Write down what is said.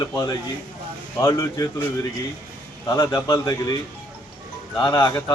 పాలయ్యి కాళ్ళు చేతులు విరిగి తల దెబ్బలు తగిలి నానా.